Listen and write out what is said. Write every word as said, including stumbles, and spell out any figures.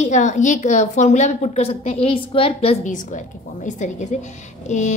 ये फॉर्मूला भी पुट कर सकते हैं a square plus b square के फॉर्म में, इस तरीके से। ए।